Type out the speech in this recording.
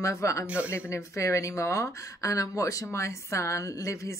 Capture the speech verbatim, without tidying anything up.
Mother, I'm not living in fear anymore, and I'm watching my son live his